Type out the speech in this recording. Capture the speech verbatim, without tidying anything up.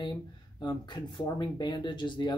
Um, conforming bandage is the other.